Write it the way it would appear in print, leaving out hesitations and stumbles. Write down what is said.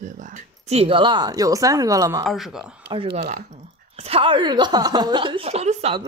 对吧？几个了？有30个了吗？ 20个。 20个了，才20个，我说的嗓子。